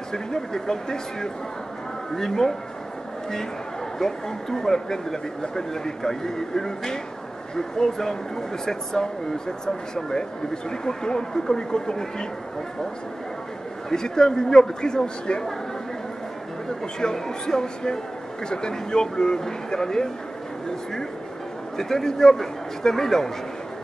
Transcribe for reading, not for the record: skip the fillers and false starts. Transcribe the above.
Ce vignoble était planté sur les monts qui donc entourent la plaine de la Békaa. Il est élevé, je crois, aux alentours de 700, 800 mètres, élevé sur des coteaux, un peu comme les coteaux routiers en France. Et c'est un vignoble très ancien, peut-être aussi ancien que certains vignobles méditerranéens, bien sûr. C'est un vignoble, c'est un mélange.